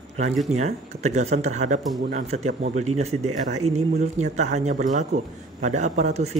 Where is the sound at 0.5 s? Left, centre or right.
Right.